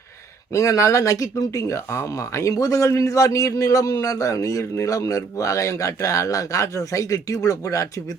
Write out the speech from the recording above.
நீங்கள் நல்லா நக்கி துண்டுட்டீங்க. ஆமாம், ஐம்பூதங்கள் மின்வார் நீர் நிலம், நீர் நிலம் நெருப்பு ஆகாயம் காற்று எல்லாம் காற்று சைக்கிள் டியூப்பில் போட்டு அடிச்சு.